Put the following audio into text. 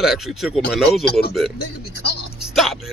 That actually tickled my nose a little bit. Making me cough. Stop it.